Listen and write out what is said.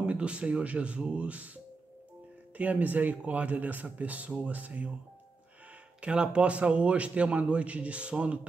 Do Senhor Jesus, tenha misericórdia dessa pessoa, Senhor. Que ela possa hoje ter uma noite de sono.